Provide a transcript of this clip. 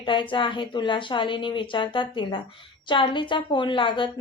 भेटायचं आहे तुला? शालिनी विचारतात तिला. चार्लीचा फोन लागत.